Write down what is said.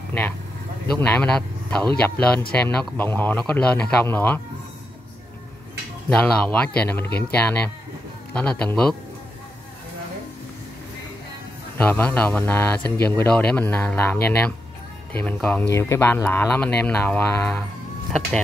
Nè, lúc nãy mình đã thử dập lên xem nó đồng hồ nó có lên hay không nữa. Đó là quá trình này mình kiểm tra anh em. Đó là từng bước. Rồi bắt đầu mình xin dừng video để mình làm nha anh em. Thì mình còn nhiều cái ban lạ lắm, anh em nào thích thì.